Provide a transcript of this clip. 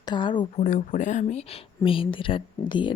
তার উপরে উপরে আমি মেহেন্দিটা দিয়ে।